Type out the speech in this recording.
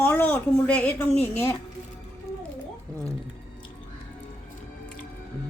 Tomorrow tomorrow ตรงนี้เงี้ย อืม